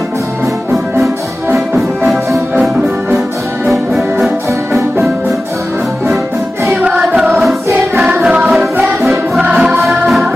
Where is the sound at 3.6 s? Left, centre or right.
Centre.